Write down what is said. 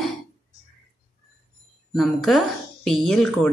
നമുക്ക് പിയിൽ കൂടെ.